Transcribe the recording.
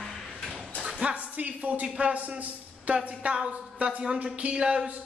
Capacity 40 persons, 30,000, 300 kilos.